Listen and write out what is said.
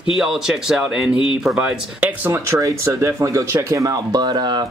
He all checks out and he provides excellent trades, so definitely go check him out. But